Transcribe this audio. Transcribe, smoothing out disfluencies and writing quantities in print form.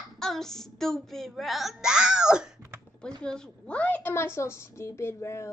I'm stupid, bro. No! Boys, girls, why am I so stupid, bro?